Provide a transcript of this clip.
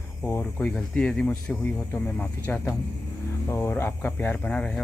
और कोई गलती यदि मुझसे हुई हो तो मैं माफ़ी चाहता हूँ और आपका प्यार बना रहे।